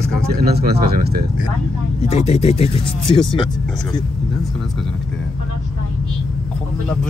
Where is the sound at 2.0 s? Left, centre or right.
Left.